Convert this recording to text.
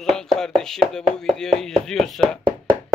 Ozan kardeşim de bu videoyu izliyorsa.